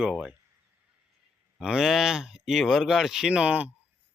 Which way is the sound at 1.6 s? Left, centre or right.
Centre.